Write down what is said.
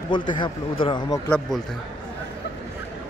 बोलते हैं आप लोग उधर, हम क्लब बोलते हैं।